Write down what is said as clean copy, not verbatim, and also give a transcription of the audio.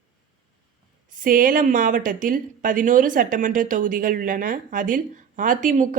சேலம் மாவட்டத்தில் 11 சட்டமன்ற தொகுதிகள் உள்ளன. அதில் அ.தி.மு.க.